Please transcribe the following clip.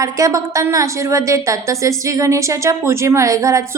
लाडक्या भक्तांना आशीर्वाद देतात. तसेच श्री गणेशाच्या पूजेमुळे घरात.